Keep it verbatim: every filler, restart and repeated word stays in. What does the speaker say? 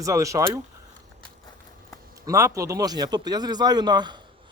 Залишаю на плодоношення. Тобто я зрізаю на.